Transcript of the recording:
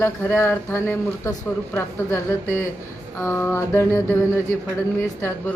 खऱ्या अर्थाने मूर्त स्वरूप प्राप्त झालं ते आदरणीय देवेंद्रजी फडणवीस, त्याचबरोबर.